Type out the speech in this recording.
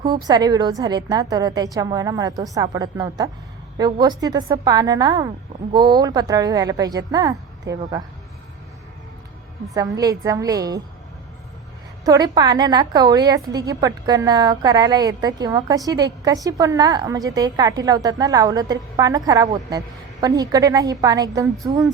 खूप सारे व्हिडिओ झालेत ना, तर त्याच्यामुळे ना मला तो सापडत नव्हता. व्यवस्थित असं पानं ना गोल पत्रावळी व्हायला पाहिजेत ना. ते बघा, जमले जमले. थोडी पानं ना कवळी असली की पटकन करायला येतं किंवा कशी पण ना, म्हणजे ते काठी लावतात ना, लावलं तरी पानं खराब होत नाहीत. पण इकडे ना ही पानं एकदम जून.